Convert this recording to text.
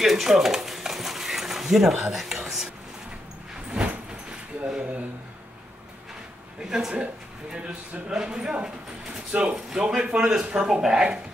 Get in trouble. You know how that goes. I think that's it. I think I just zip it up and we go. So don't make fun of this purple bag.